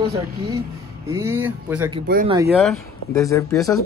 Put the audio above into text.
Aquí y pues aquí pueden hallar desde piezas.